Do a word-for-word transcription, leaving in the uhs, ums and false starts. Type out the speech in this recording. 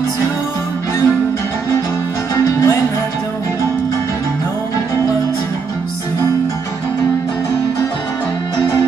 To do when I don't know what to say.